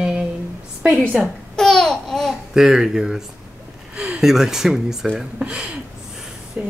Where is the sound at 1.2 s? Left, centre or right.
Centre.